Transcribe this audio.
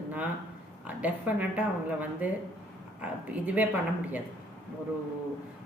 டெஃபினட்டாக அவங்கள வந்து இதுவே பண்ண முடியாது. ஒரு.